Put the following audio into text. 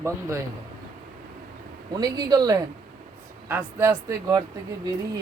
বন্ধ হয়ে গেল। উনি কি করলেন, আস্তে আস্তে ঘর থেকে বেরিয়ে।